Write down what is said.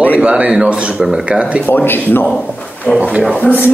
Può arrivare nei nostri supermercati? Oggi no. Okay.